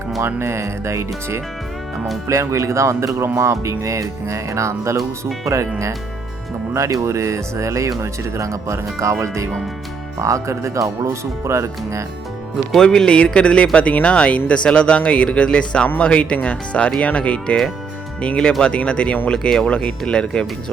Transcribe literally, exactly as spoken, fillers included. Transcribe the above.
இருக்குமான்னு இதாகிடுச்சு. நம்ம முப்பிள்ளையான் கோயிலுக்கு தான் வந்திருக்கிறோமா அப்படிங்கனே இருக்குங்க. ஏன்னா அந்தளவுக்கு சூப்பராக இருக்குங்க. இங்கே முன்னாடி ஒரு சிலை ஒன்று வச்சுருக்குறாங்க பாருங்கள், காவல் தெய்வம். பார்க்குறதுக்கு அவ்வளோ சூப்பராக இருக்குங்க. இங்கே கோவிலில் இருக்கிறதுலே பார்த்தீங்கன்னா இந்த சிலை தாங்க இருக்கிறதுலே செம்ம ஹைட்டுங்க, சரியான ஹைட்டு. நீங்களே பார்த்தீங்கன்னா தெரியும் உங்களுக்கு எவ்வளோ ஹைட்டில் இருக்குது அப்படின்னு சொல்லி.